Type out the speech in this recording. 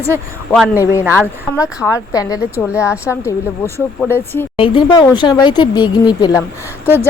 ও আর নেবেই না। আর আমরা খাওয়ার প্যান্ডেলে চলে আসলাম, টেবিলে বসেও পড়েছি। একদিন পর অনুষ্ঠান বাড়িতে বেগনি পেলাম। তো।